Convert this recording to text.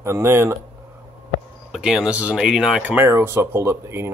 And then, again, this is an 89 Camaro, so I pulled up the 89